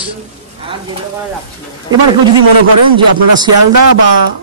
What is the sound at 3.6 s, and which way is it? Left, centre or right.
Speech, right.